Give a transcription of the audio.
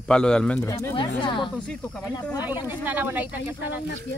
Palo de almendra. Ese portoncito, cabalito. Ahí donde está la voladita que está la.